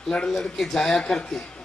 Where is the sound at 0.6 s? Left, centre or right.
Centre.